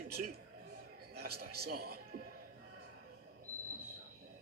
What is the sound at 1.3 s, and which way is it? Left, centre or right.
Speech, right.